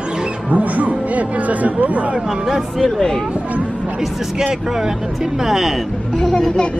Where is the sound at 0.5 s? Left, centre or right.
Right.